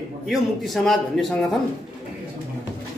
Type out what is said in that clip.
यो मुक्ति समाज भन्ने सङ्गठन।